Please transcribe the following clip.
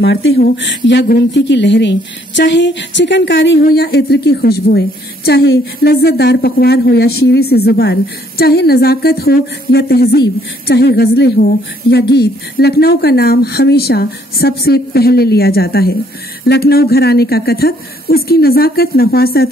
इमारतें हो या गोमती की लहरें, चाहे चिकनकारी हो या इत्र की खुशबुएं, चाहे लज्जतदार पकवान हो या शीरीं सी जुबान, चाहे नज़ाकत हो या तहजीब, चाहे गज़लें हो या गीत, लखनऊ का नाम हमेशा सबसे पहले लिया जाता है। लखनऊ घराने का कथक उसकी नज़ाकत, नफासत।